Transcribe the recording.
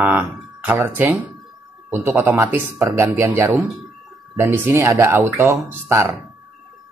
Color change untuk otomatis pergantian jarum, dan di sini ada auto start.